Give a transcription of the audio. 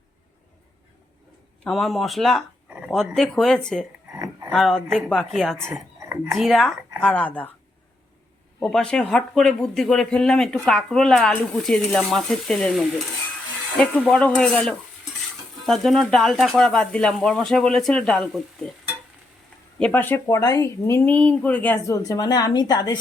আমার মশলা অর্ধেক হয়েছে আর অর্ধেক বাকি আছে, জিরা আর আদা। ওপাশে হট করে বুদ্ধি করে ফেললাম, একটু কাঁকরোল আর আলু কুচিয়ে দিলাম মাছের তেলের মধ্যে, একটু বড় হয়ে গেল, তার জন্য ডালটা করা বাদ দিলাম। বরমশাই বলেছিল ডাল করতে। এপাশে কড়াই মিনমিন করে গ্যাস জ্বলছে, মানে আমি তাদের।